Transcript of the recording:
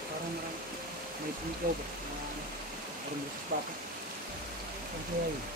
Parang may pumigaw ba? Na ano, parang boses bata. Saan kaya yun?